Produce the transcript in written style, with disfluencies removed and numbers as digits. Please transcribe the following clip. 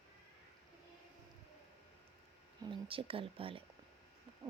మంచిగా కలపాలి.